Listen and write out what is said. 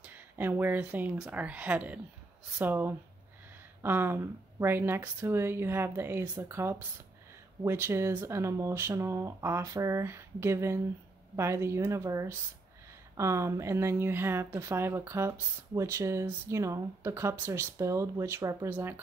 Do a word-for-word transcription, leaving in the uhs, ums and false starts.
and where things are headed. So, um, right next to it, you have the Ace of Cups, which is an emotional offer given by the universe. Um, and then you have the Five of Cups, which is, you know, the cups are spilled, which represent